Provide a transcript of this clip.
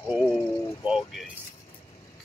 Whole ball game.